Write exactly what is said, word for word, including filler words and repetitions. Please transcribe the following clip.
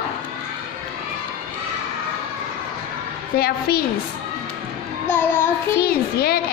They are fins. They are fins. Fins, yes.